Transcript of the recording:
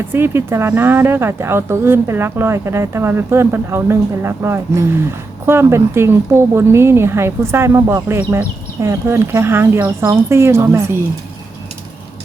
ซี่พิจารณาเด้อค่ะจะเอาตัวอื่นเป็นหลักร้อยก็ได้แต่ว่าแม่เพิ่นเพิ่นเอาหนึ่งเป็นหลักร้อย หนึ่ง ความเป็นจริงปู่บุญมีนี่ให้ผู้ชายมาบอกเลขแม่เพิ่นแค่หางเดียว24 สอง เนาะแม่ สี่